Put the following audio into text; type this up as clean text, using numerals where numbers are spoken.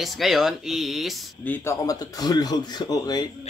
Ngayon is, dito ako matutulog, okay?